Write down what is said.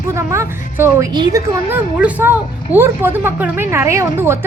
அற்புதமாக. ஸோ இதுக்கு வந்து முழுசாக ஊர் பொதுமக்களுமே நிறைய வந்து.